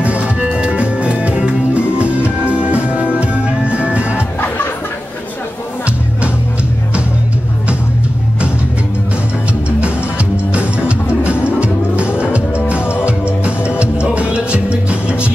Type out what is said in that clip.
(no speech)